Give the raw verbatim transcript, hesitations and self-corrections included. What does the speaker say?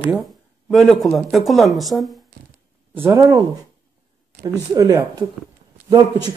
Diyor. Böyle kullan. E kullanmasan zarar olur. E biz öyle yaptık. Dört buçuk.